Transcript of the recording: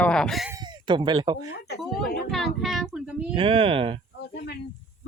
ครับ ถมไปแล้ว โอ้ย อยู่ข้างทางคุณก็มี เออ เออ ถ้ามัน